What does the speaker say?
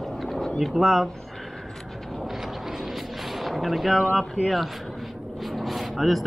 Your gloves. You're going to go up here. I just